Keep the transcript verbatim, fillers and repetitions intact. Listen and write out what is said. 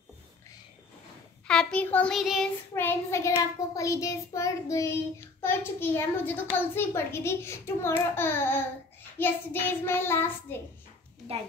Happy holidays friends. अगर आपको holidays पड़ गई पड़ चुकी है, मुझे तो कल से ही पड़ गई थी। Tomorrow, yesterday is my last day. Done.